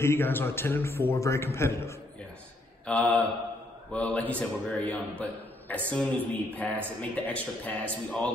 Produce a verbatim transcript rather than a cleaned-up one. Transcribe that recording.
Here you guys are ten and four, very competitive. Yes. Uh, well, like you said, we're very young, but as soon as we pass it, make the extra pass, we all